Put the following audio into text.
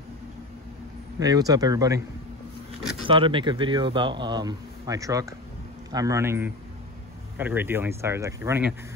Hey, what's up everybody? Thought I'd make a video about my truck. I'm running, got a great deal on these tires actually, running a